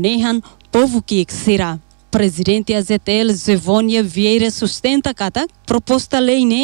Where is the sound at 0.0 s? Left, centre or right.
Left.